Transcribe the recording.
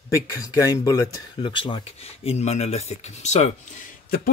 Big game bullet looks like in monolithic. So the